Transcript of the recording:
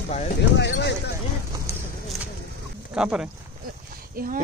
कहाँ पर है? यहाँ।